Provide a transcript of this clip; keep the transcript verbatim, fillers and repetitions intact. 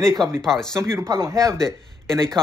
Their company policy. Some people probably don't have that in their company.